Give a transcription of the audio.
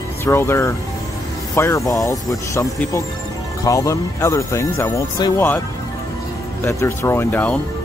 Throw their fireballs, which some people call them other things, I won't say what, that they're throwing down.